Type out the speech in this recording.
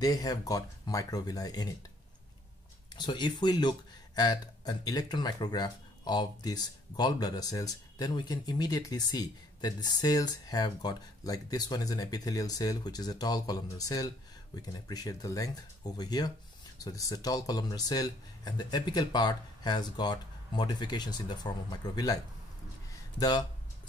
They have got microvilli in it. So if we look at an electron micrograph of these gallbladder cells, then we can immediately see that the cells have got, like this one is an epithelial cell, which is a tall columnar cell. We can appreciate the length over here. So this is a tall columnar cell, and the apical part has got modifications in the form of microvilli. The